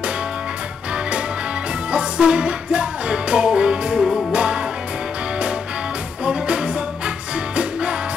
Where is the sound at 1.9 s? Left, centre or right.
Right.